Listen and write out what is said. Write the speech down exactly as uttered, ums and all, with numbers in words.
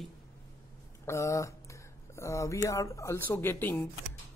Uh, uh, we are also getting.